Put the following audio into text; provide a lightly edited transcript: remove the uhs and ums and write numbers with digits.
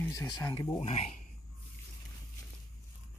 Giờ sang cái bộ này.